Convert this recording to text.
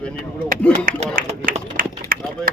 ఇవన్నీ కూడా ఉపయోగించుకోవాలని చెప్పేసి రాబోయే.